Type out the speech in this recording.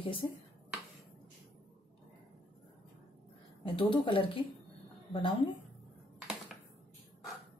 से मैं दो दो कलर की बनाऊंगी।